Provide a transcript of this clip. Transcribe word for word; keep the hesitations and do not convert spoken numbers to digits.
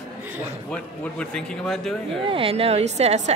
What, what, what we're thinking about doing? Or? Yeah, no, you said I said.